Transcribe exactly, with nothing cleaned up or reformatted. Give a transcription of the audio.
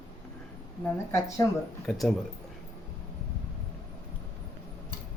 പിന്നെ കച്ചമ്പർ. കച്ചമ്പർ.